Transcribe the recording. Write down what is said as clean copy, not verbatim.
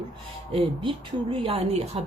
Bir türlü yani.